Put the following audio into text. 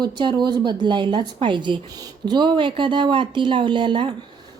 रोजच्या रोज बदलायलाच पाहिजे. जो एखादा वाती लावलेला.